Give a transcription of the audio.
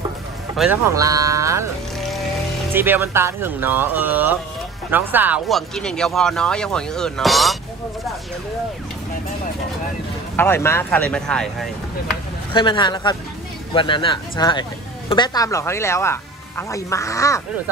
เป็นเจ้าของร้าน จีเบลมันตาถึงเนาะเออ น้องสาวห่วงกินอย่างเดียวพอเนาะอย่าห่วงอย่างอื่นเนาะ อร่อยมากค่ะเลยมาถ่ายให้ เคยมาทานแล้วครับ วันนั้นอ่ะ ใช่คุณแม่ตามเหรอครั้งที่แล้วอ่ะ อร่อยมากหนู